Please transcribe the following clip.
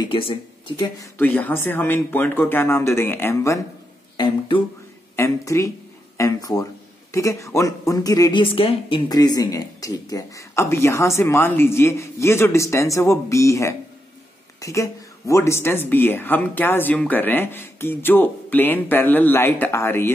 तरीके से, ठीक है। तो यहां से हम इन पॉइंट को क्या नाम दे देंगे, M1, M2, M3, M4, ठीक है। उनकी रेडियस क्या है, इंक्रीजिंग है, ठीक है। अब यहां से मान लीजिए ये जो डिस्टेंस है वो B है, ठीक है, वो डिस्टेंस B है। हम क्या अज्यूम कर रहे हैं कि जो plane parallel light आ रही है।